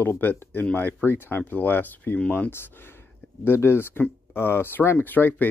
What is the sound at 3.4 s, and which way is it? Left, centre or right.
Speech, left.